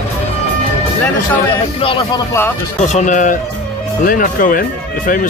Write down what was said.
Leonard Cohen. Een knaller van de plaat. Dat is van Leonard Cohen, de famous.